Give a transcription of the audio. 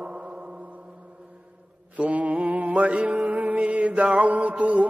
ثم إني دعوتهم.